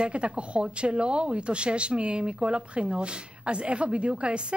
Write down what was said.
את הכוחות שלו, הוא התאושש מכל הבחינות, אז איפה בדיוק ההישג?